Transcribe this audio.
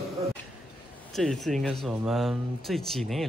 这一次应该是我们这几年以